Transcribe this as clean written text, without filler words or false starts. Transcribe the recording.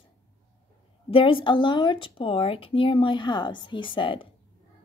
There is a large park near my house, he said.